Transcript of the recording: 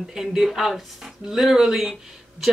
And I literally just